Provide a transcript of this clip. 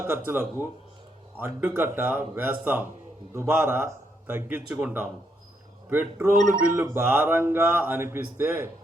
ఖర్చులకు అడ్డుకట్ట వేస్తాం, దుబారా తగ్గించుకుంటాము. పెట్రోలు బిల్లు భారంగా అనిపిస్తే.